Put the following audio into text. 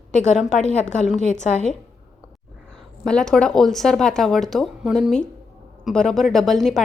ते गरम पाणी ह्यात घालून घ्यायचं आहे. मला थोडा ओलसर भात आवडतो म्हणून मी बरोबर डबलनी पाणी.